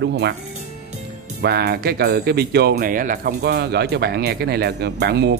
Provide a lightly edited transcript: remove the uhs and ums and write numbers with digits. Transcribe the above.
Đúng không ạ? Và cái Picho này là không có gửi cho bạn nghe, cái này là bạn mua.